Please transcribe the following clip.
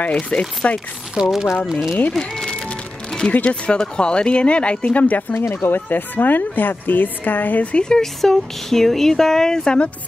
It's like so well made. You could just feel the quality in it. I think I'm definitely gonna go with this one. They have these guys. These are so cute, you guys. I'm obsessed.